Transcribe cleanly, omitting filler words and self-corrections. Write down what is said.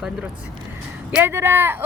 만들었지. 얘들아.